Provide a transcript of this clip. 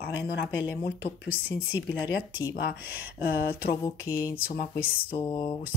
Avendo una pelle molto più sensibile e reattiva, trovo che insomma questo